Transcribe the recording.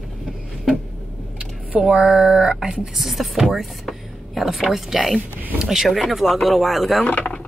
For, I think this is the fourth day. I showed it in a vlog a little while ago.